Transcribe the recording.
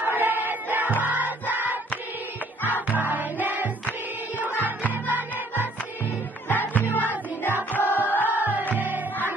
There was a tree, a finest tree you have never, never seen. That tree was in the forest.